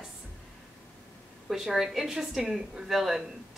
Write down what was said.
Which are an interesting villain.